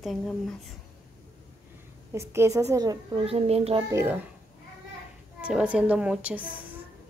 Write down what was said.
Tenga más. Es que esas se reproducen bien rápido. Se va haciendo muchas.